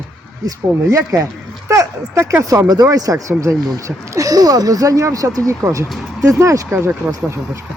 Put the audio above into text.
Ісполнив. Яке? Та таке саме, давай сексом займемося. Ну ладно, зайнявся, тоді каже. Ти знаєш, каже Красна Шапочка,